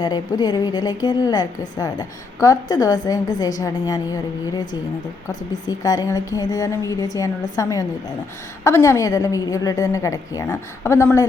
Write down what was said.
പുതിയൊരു വീഡിയോയിലേക്ക് എല്ലാവർക്കും സ്വാഗതം. കുറച്ച് ദിവസങ്ങൾക്ക് ശേഷമാണ് ഞാൻ ഈ ഒരു വീഡിയോ ചെയ്യുന്നത്. കുറച്ച് ബിസി കാര്യങ്ങളൊക്കെ ആയത് കാരണം വീഡിയോ ചെയ്യാനുള്ള സമയമൊന്നുമില്ലായിരുന്നു. അപ്പം ഞാൻ ഏതായാലും വീഡിയോയിലോട്ട് തന്നെ കിടക്കുകയാണ്. അപ്പം നമ്മൾ